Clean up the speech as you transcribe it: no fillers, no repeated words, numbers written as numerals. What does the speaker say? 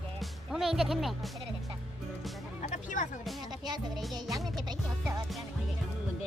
몸에 이제 됐네. 제대로 됐다. 아까 비 와서 그래. 아까 비 와서 그래. 이게 양면 테이프라 힘이 없어. 이게 잡는 건데.